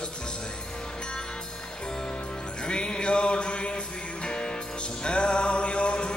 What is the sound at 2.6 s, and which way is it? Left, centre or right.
Music, left.